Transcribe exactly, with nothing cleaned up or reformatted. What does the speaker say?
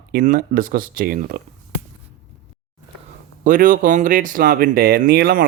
ഇന്ന് ഡിസ്കസ് ചെയ്യുന്നത്. ഒരു കോൺക്രീറ്റ് സ്ലാബിന്റെ നീളം.